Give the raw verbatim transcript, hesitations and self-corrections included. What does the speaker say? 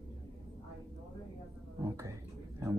Okay. And